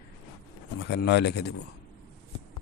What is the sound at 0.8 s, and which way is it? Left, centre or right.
Speech, left.